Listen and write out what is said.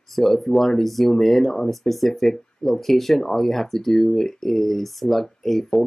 So if you wanted to zoom in on a specific location, all you have to do is select a